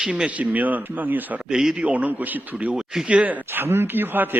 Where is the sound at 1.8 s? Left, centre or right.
Right.